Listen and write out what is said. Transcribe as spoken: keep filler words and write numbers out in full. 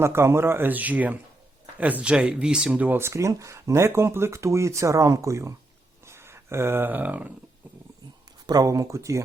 Камера S G S J вісім Dual Screen не комплектується рамкою. Е, В правому куті.